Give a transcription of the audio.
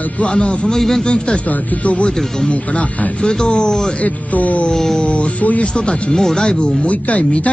そのイベントに来た人はきっと覚えてると思うから、それと、そういう人たちもライブをもう一回見たい。